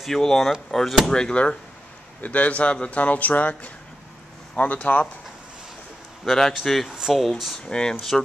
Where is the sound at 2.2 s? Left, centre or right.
Left.